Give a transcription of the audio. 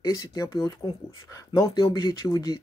esse tempo em outro concurso. Não tenho o objetivo de